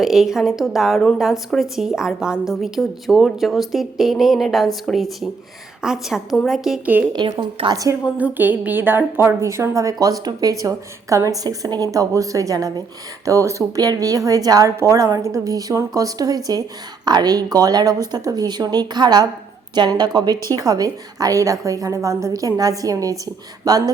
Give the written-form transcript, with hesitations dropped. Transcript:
এইখানে তো দারুণ ডান্স করেছি, আর বান্ধবীকেও জোর জবরদস্তি টেনে এনে ডান্স করিয়েছি। আচ্ছা, তোমরা কে কে এরকম কাছের বন্ধুকে বিয়ে দেওয়ার পর ভীষণভাবে কষ্ট পেয়েছো, কমেন্ট সেকশানে কিন্তু অবশ্যই জানাবে। তো সুপ্রিয়ার বিয়ে হয়ে যাওয়ার পর আমার কিন্তু ভীষণ কষ্ট হয়েছে, আর এই গলার অবস্থা তো ভীষণই খারাপ, জানি না কবে ঠিক হবে। আর এই দেখো, এখানে বান্ধবীকে নাচিয়ে নিয়েছি। বান্ধবী।